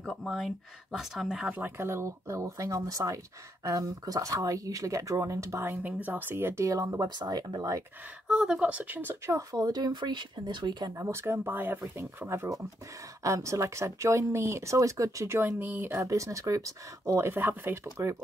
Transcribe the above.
Got mine last time they had like a little thing on the site, because that's how I usually get drawn into buying things. I'll see a deal on the website and be like, oh, they've got such and such off, or they're doing free shipping this weekend, I must go and buy everything from everyone. So like I said, it's always good to join the business groups, or if they have a Facebook group.